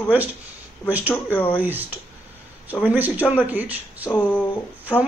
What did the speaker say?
West, west to east. So when we switch on the cage, so from